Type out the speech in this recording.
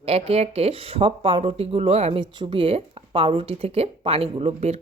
একে একে সব পাউরুটিগুলো আমি চুবিয়ে পাউরুটি থেকে পানিগুলো বের।